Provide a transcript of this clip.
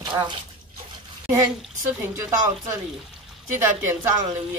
啊，今天视频就到这里，记得点赞留言。